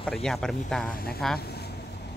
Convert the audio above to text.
ปรัชญาปรมิตานะคะ